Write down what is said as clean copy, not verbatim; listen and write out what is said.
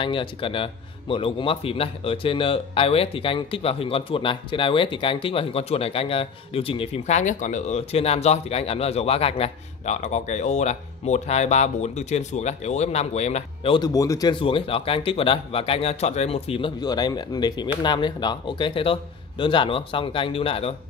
Anh chỉ cần mở logo map phím này. Ở trên iOS thì các anh kích vào hình con chuột này, trên iOS thì các anh kích vào hình con chuột này, các anh điều chỉnh cái phím khác nhé. Còn ở trên Android thì các anh ấn vào dấu ba gạch này. Đó, nó có cái ô này 1 2 3 4 từ trên xuống này, cái ô F5 của em này, cái ô từ 4 từ trên xuống ấy. Đó, các anh kích vào đây và các anh chọn cho em một phím thôi. Ví dụ ở đây em để phím F5 nhé. Đó, ok, thế thôi, đơn giản đúng không? Xong các anh lưu lại thôi.